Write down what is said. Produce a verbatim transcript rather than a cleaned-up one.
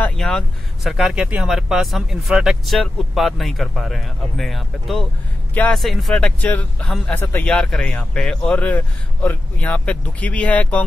यहाँ सरकार कहती है हमारे पास हम इंफ्रास्ट्रक्चर उत्पाद नहीं कर पा रहे हैं अपने यहाँ पे, तो क्या ऐसे इंफ्रास्ट्रक्चर हम ऐसा तैयार करें यहाँ पे? और और यहाँ पे दुखी भी है।